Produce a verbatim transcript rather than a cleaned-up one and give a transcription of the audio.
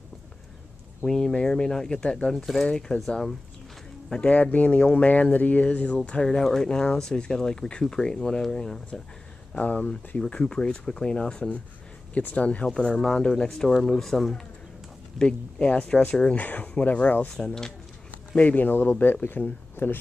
We may or may not get that done today 'cause um, my dad being the old man that he is, he's a little tired out right now, so he's gotta like recuperate and whatever, you know. So um, if he recuperates quickly enough and gets done helping Armando next door move some big ass dresser and whatever else, then uh, maybe in a little bit we can finish.